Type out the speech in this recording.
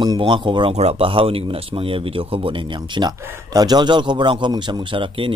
Mingbonga koborrangko ra·baaha, uni gimin na·simang ia video-ko bon·e niangchina. Da·o joljol koborrangko mingsa mingsa dake.